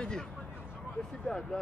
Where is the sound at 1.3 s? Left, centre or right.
Centre.